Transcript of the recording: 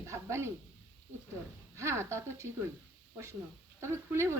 ভাববানি? উত্তর, হ্যাঁ, তা তো ঠিকই। প্রশ্ন, তবে খুলে।